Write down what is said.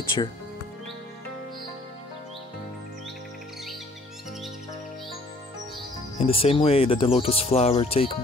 Nature. In the same way that the lotus flower takes